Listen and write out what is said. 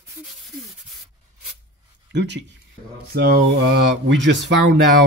Gucci. So we just found out.